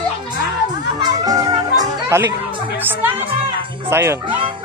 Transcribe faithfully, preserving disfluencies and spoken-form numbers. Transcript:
Halik. Sayon.